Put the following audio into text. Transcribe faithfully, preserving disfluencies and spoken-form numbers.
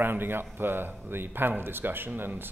Rounding up uh, the panel discussion, and.